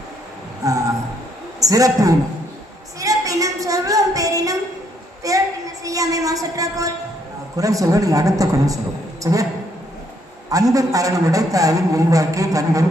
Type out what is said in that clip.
சிறப்பு இனம். சிறப்பினம் சொல்லும் பேரினம் பிறர்க்கின்ன செய்யாமை மாசற்ற கோல். குறள் சொல்ல, நீங்க அடுத்த குறள் சொல்லுவோம், சரியா? அன்பும் அறனும் உடைத்தாயின் இல்வாழ்க்கை பண்பும்.